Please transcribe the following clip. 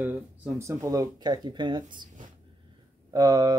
Some Simple Oak khaki pants.